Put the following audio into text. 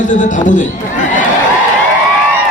ते थांबू दे.